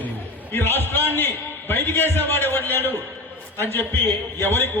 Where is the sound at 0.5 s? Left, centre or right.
Left.